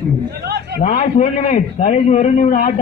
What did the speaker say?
Last 1 நிமிட், கடைசி 1 நிமிடம் ஆட்டம்.